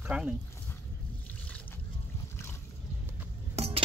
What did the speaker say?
ครั้งหนึ่ง